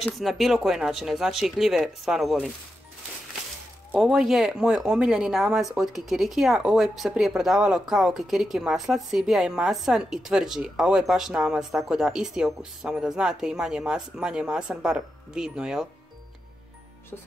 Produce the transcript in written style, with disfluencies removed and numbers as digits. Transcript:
Na bilo koje načine, znači gljive stvarno volim. Ovo je moj omiljeni namaz od kikirikija, ovo je se prije prodavalo kao kikiriki maslac i bija je masan i tvrđi, a ovo je baš namaz, tako da isti okus, samo da znate, i manje masan, bar vidno, jel? Što